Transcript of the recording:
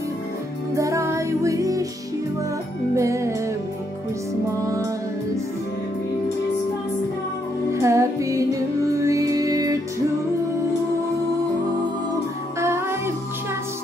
That I wish you a Merry Christmas. Happy New Year too. I've just